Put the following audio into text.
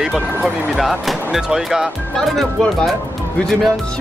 네이버닷컴입니다. 근데 저희가 빠르면 9월 말, 늦으면